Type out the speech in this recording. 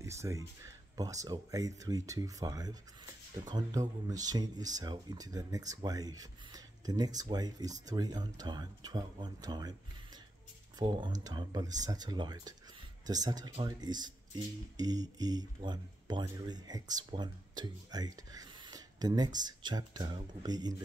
Is the boss of A325. The Condor will machine itself into the next wave. The next wave is 3 on time, 12 on time, 4 on time by the satellite. The satellite is EEE1 binary hex 128. The next chapter will be in the